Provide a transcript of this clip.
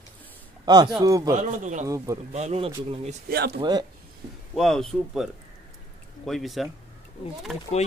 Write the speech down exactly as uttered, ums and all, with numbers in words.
ஆ super super. பலூனை தூக்கணும் guys. Wow super. கோய் பீஸா? கோய்.